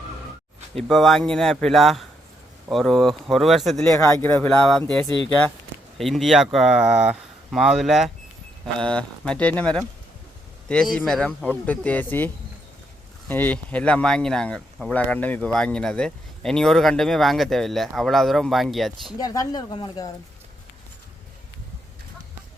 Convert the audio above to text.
இப்போ வாங்கின பிலா ஒரு ஒரு வருஷத்துலேயே காய்க்கிற பிலாவாம் தேசிக்க இந்தியா மாதுளை, மற்ற என்ன மரம், தேசி மரம், ஒட்டு தேசி எல்லாம் வாங்கினாங்க. அவ்வளோ கண்டும் இப்போ வாங்கினது. இனி ஒரு கண்டுமே வாங்க தேவையில்லை, அவ்வளோ தூரம் வாங்கியாச்சு. இங்கே தள்ளி இருக்கும் உனக்கு வரும்.